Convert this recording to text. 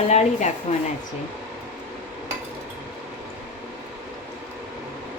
પલાળી રાખવાના છે.